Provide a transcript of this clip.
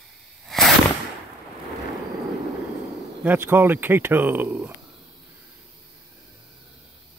That's called a Kato.